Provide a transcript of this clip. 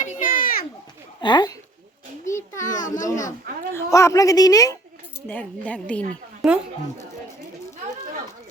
হ্যাঁ, ও আপনাকে দিইনি, দেখ দেখ দিইনি।